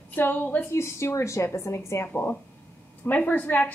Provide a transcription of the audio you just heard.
So let's use stewardship as an example. My first reaction